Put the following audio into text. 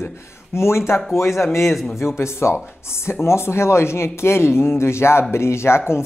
Muita coisa mesmo, viu, pessoal? O nosso reloginho aqui é lindo, já abri, já